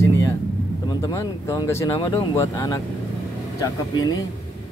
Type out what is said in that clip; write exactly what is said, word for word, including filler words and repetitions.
Sini ya. Teman-teman, tolong kasih nama dong buat anak cakep ini.